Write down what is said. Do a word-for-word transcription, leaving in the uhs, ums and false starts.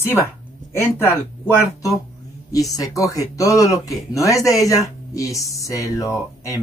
Entra al cuarto y se coge todo lo que no es de ella y se lo